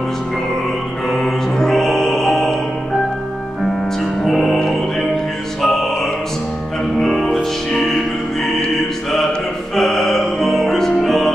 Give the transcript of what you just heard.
His world goes wrong, to hold in his arms and know that she believes that her fellow is